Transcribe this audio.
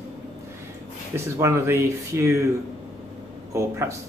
This is one of the few, or perhaps